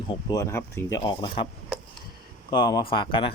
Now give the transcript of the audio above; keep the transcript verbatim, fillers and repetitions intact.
หกตัวนะครับ ถึงจะออกนะครับ ก็มาฝากกันนะ